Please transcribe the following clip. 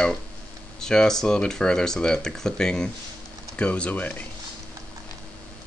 Out just a little bit further so that the clipping goes away.